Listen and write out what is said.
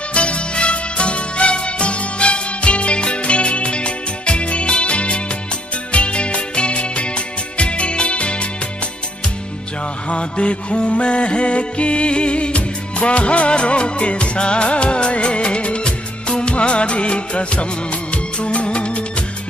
जहाँ देखूं महकी बहारों के साए, तुम्हारी कसम तुम।